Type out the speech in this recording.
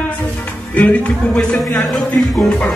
Any people wey say me I no fit go far.